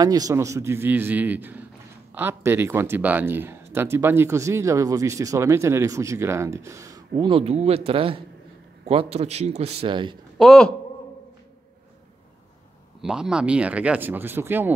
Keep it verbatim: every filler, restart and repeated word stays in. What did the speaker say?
Bagni sono suddivisi a per i quanti bagni. Tanti bagni così li avevo visti solamente nei rifugi grandi. uno, due, tre, quattro, cinque, sei. Oh! Mamma mia, ragazzi, ma questo qui è un